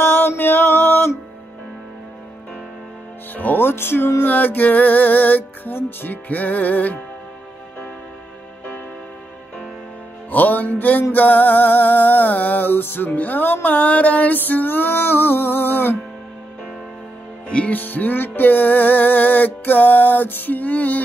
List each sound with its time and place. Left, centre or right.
0.0 s music: left
3.3 s music: left
4.2 s music: left
10.3 s music: left
17.5 s music: left
17.7 s music: left